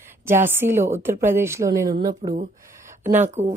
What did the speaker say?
ఝాన్సీలో ఉత్తరప్రదేశ్లో నేను ఉన్నప్పుడు నాకు